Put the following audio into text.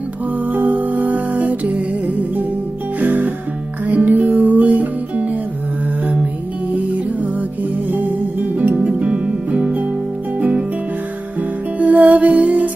Parted, I knew we'd never meet again. Love is.